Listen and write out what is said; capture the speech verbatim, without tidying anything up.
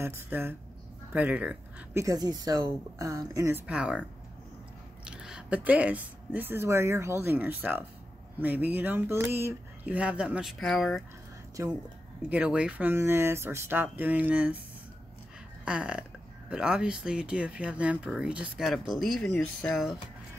That's the predator, because he's so um, in his power. But this, this is where you're holding yourself. Maybe you don't believe you have that much power to get away from this or stop doing this. Uh, but obviously you do if you have the Emperor. You just gotta believe in yourself.